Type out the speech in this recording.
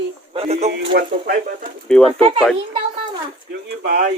B125 ata. B125. Daw, mama. Yung iba,